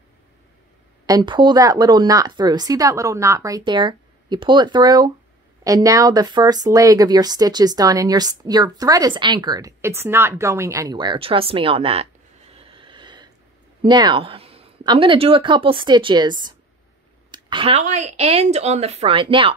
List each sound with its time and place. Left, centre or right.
1.0 s a woman's voice: centre
12.5 s a sound: right
13.8 s speech: centre